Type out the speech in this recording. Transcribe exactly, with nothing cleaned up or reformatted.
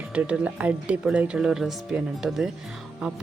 ഇട്ടിട്ടുള്ള അടിപൊളിയായിട്ടുള്ള ഒരു റെസിപ്പിയാണ് കേട്ടത്. അപ്പോൾ.